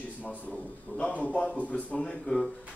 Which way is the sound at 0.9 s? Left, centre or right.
Left.